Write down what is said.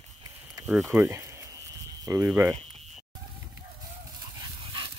Real quick. We'll be back.